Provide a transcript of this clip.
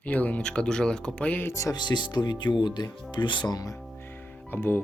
Ялиночка дуже легко паяється, всі світлові діоди плюсами або